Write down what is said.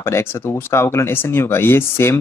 पर x है, तो उसका अवकलन ऐसे नहीं होगा, ये सेम।